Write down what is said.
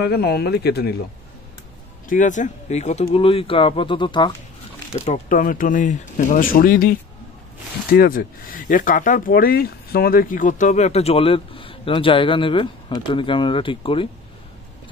আগে নর্মালি কেটে নিলাম, ঠিক আছে। এই কতগুলোই আপাতত থাক, টপটা আমি একটুখানি এখানে সরিয়ে দিই, ঠিক আছে। এ কাটার পরেই তোমাদের কি করতে হবে, একটা জলের এরকম জায়গা নেবে, একটুখানি ক্যামেরাটা ঠিক করি।